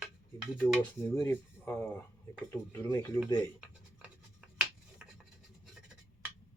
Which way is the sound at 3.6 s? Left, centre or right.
Centre.